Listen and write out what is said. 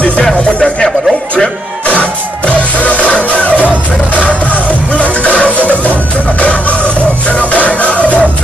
Down with the hammer, don't trip.